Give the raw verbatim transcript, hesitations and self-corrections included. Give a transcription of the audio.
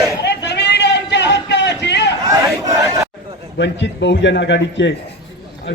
अरे जमीन आमच्या हक्काची. वंचित बहुजन आघाडीचे.